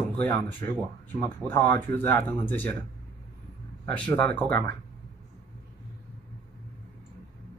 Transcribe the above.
种各样的水果，什么葡萄啊、橘子啊等等这些的，来试试它的口感吧。